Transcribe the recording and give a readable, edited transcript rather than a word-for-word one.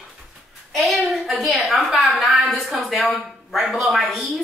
And again, I'm 5'9". This comes down right below my knees.